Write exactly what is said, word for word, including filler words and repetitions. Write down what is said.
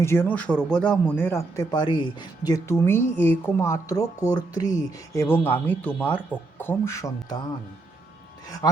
যেন সর্বদা মনে রাখতে পারি যে তুমি একমাত্র কর্ত্রী এবং আমি তোমার অক্ষম সন্তান।